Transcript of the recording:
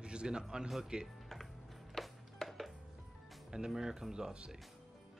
You're just gonna unhook it and the mirror comes off safe.